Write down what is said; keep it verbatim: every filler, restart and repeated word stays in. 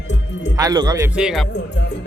ถ่ายรูปกับ FC ครับ